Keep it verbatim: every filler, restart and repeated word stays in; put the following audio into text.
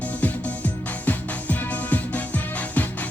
(no speech)